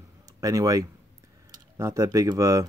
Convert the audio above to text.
Anyway, not that big of a